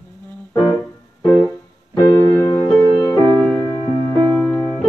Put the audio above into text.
(no speech)